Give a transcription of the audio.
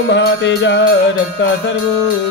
महातेजा रक्ता सर्वो।